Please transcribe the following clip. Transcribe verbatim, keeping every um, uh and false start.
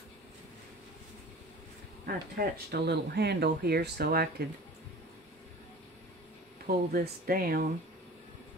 I attached a little handle here so I could pull this down.